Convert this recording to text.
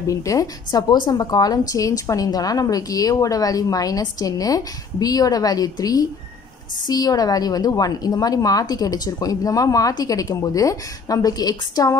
அப்படின்ட்டு. சப்போஸ் நம்ம காலம் சேஞ்ச் பண்ணியிருந்தோம்னா நம்மளுக்கு ஏவோட வேல்யூ -10, பியோட வேல்யூ 3, சியோட வேல்யூ வந்து 1, இந்த மாதிரி மாற்றி கிடைச்சிருக்கும். இந்த மாதிரி மாற்றி கிடைக்கும்போது நம்மளுக்கு எக்ஸ்ட்ராவாக.